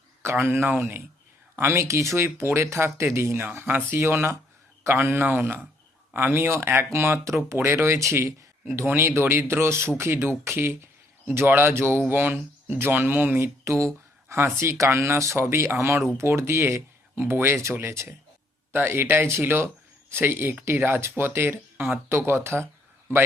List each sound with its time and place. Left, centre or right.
0.3 s speech: right
11.3 s speech: right
11.9 s speech: right
13.4 s speech: right
17.2 s speech: right